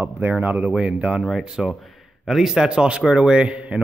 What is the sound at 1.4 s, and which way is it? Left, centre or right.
Speech, centre.